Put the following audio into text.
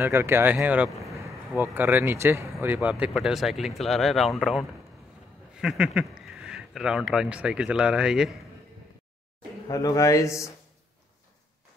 करके आए हैं और अब वॉक कर रहे हैं नीचे। और ये पार्थिक पटेल साइकिलिंग चला रहा है, round round round round cycle चला रहा है ये। Hello guys.